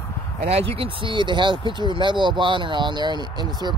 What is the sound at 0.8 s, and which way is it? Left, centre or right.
Speech, right.